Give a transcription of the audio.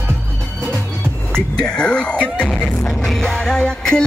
ओ एक तेरे संग यारा अख।